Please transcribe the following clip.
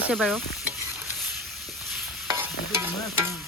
বাৰু।